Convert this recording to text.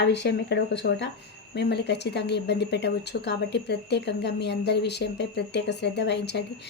ఆ విషయం ఎక్కడో ఒక చోట మిమ్మల్ని ఖచ్చితంగా ఇబ్బంది పెట్టవచ్చు. కాబట్టి ప్రత్యేకంగా మీ అందరి విషయంపై ప్రత్యేక శ్రద్ధ వహించండి.